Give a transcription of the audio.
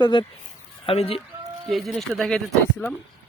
আপনাদের আমি যে এই জিনিসটা দেখাইতে চাইছিলাম।